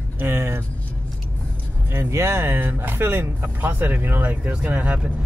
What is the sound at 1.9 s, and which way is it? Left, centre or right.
Speech, right.